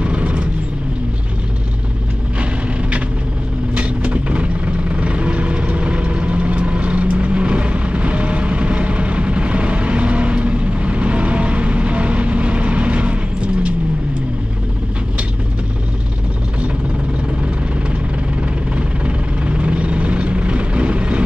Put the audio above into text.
(no speech)